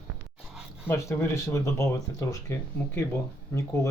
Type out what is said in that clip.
Бачите, вирішили додати трошки муки, бо ніколи.